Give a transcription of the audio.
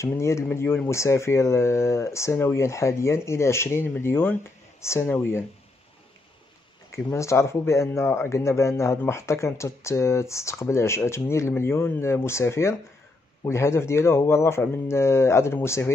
8 المليون مسافر سنويا حاليا إلى 20 مليون سنويا. كما تعرفوا بأن قلنا بأن هذه المحطة كانت تستقبل 8 المليون مسافر، والهدف ديالها هو الرفع من عدد المسافرين.